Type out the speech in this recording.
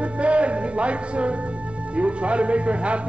Good man. He likes her. He will try to make her happy.